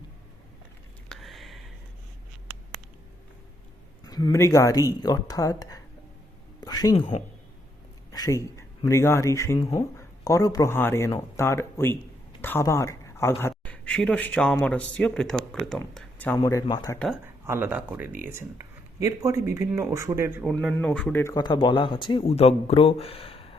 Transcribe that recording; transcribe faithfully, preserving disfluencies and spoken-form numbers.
মৃগারি অর্থাৎ সিংহ, সেই মৃগারি সিংহ করপ্রহারেণ তার ওই থাবার আঘাত শিরশ্চামরস্য পৃথকৃতম, চামরের মাথাটা আলাদা করে দিয়েছেন। এরপরে বিভিন্ন অসুরের, অন্যান্য অসুরের কথা বলা হচ্ছে। উদগ্র।